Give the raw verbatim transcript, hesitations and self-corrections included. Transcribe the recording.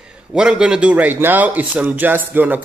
What I'm gonna do right now is I'm just gonna